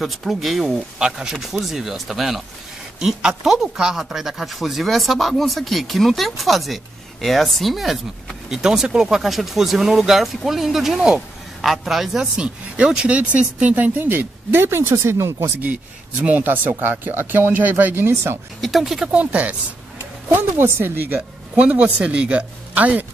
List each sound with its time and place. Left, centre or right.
0.0 s speech: centre
12.4 s speech: centre; by 15.3 s right
15.6 s speech: right
18.6 s speech: centre
19.0 s speech: right
20.3 s speech: right
21.5 s speech: right